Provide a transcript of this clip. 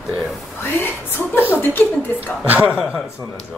て。そんなのできるんですか？そうなんですよ。